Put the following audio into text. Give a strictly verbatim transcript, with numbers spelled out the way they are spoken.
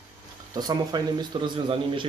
To samo fajnym jest to rozwiązaniem, jeżeli